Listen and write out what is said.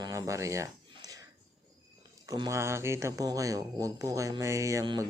Mga barya. Kung makakakita po kayo, huwag po kayo mahihiyang mag